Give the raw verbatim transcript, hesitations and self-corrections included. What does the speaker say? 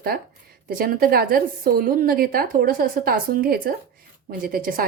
त्याच्यानंतर गाजर सोलून न घेता थोडंसं असं तासून घ्यायचं, म्हणजे त्याच्या.